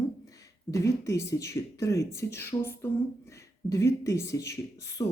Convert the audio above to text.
2036, 2040.